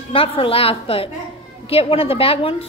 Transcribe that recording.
Not for laugh, but get one of the bag ones.